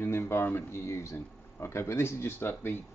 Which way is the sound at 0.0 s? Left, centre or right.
Left.